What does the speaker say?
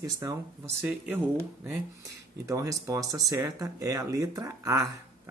Questão você errou, né? Então a resposta certa é a letra A.